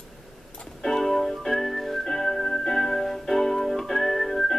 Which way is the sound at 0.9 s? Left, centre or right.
Centre.